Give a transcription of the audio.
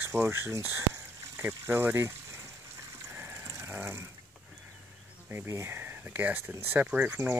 Explosions capability. Maybe the gas didn't separate from the